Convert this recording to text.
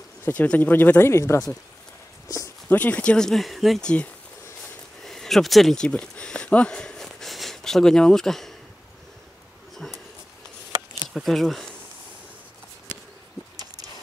Кстати, вот они вроде в это время их сбрасывают. Но очень хотелось бы найти, чтоб целенькие были. О, прошлогодняя волнушка. Сейчас покажу.